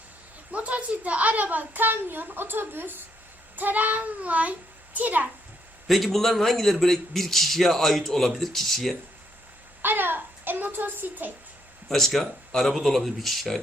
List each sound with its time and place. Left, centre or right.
0.5 s a woman's voice: right
5.9 s a man's voice: centre
9.8 s a woman's voice: right
11.9 s a man's voice: centre